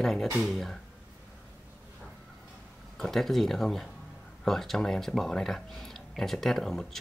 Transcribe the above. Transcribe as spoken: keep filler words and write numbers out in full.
Này nữa thì còn test cái gì nữa không nhỉ? Rồi trong này em sẽ bỏ này ra, em sẽ test ở một.